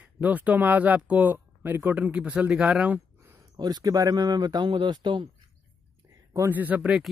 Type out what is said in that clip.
दोस्तों, मैं आज आपको मेरी कॉटन की फसल दिखा रहा हूँ और इसके बारे में मैं बताऊंगा दोस्तों कौन सी स्प्रे की।